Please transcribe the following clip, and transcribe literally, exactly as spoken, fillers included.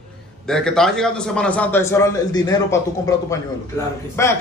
Desde que estaba llegando Semana Santa, ese era el dinero para tú comprar tu pañuelo. Claro que sí. Ven.